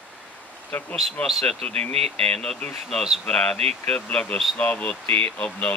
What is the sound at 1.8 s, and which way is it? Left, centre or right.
Speech, centre.